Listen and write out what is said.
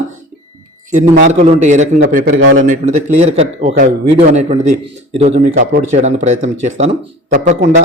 ఎన్ని మార్కులు ఉంటే ఏ రకంగా ప్రిపేర్ కావాలనేటువంటిది క్లియర్ కట్ ఒక వీడియో అనేటువంటిది ఈరోజు మీకు అప్లోడ్ చేయడానికి ప్రయత్నం చేస్తాను. తప్పకుండా.